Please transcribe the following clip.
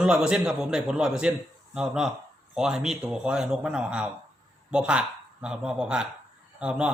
100%ครับผมได้ผล100%นะครับเนาะขอให้มีตัวขอให้นกมันเอาหาว บ่พลาดนะครับเนาะบ่พลาดนะครับเนาะ